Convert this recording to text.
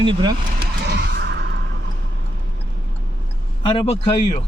Bırak. Araba kayıyor.